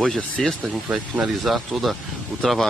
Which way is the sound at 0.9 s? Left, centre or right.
Centre.